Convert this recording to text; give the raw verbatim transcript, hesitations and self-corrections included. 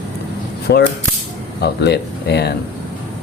For outlet. Ayan.